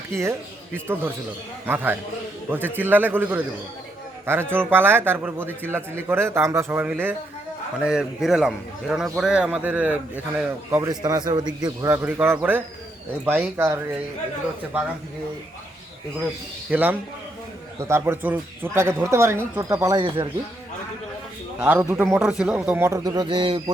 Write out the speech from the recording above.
আটকিয়ে পিস্তল ধরছিল মাথায়, বলছে চিল্লালে গুলি করে দেবো। তারা চোর পালায়, তারপরে বৌদি চিল্লাচিল্লি করে, তা আমরা সবাই মিলে মানে বেরোলাম। বেরোনোর পরে আমাদের এখানে কবরস্থান আছে, ওদিক দিয়ে ঘোরাঘুরি করার পরে এই বাইক আর এগুলো হচ্ছে বাগান থেকে এগুলো পেলাম। তো তারপরে চোরটাকে ধরতে পারিনি, চোরটা পালাই গেছে আর কি। আরও দুটো মোটর ছিল, তো মোটর দুটো যে।